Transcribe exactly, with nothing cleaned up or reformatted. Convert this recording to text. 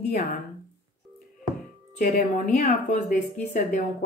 Indian. Ceremonia a fost deschisă de un.